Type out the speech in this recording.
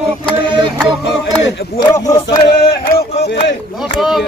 لأنه كيلقاو ان الأبواب موصده.